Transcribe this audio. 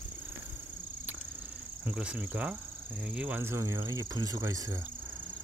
안 그렇습니까? 이게 완성이에요. 이게 분수가 있어요.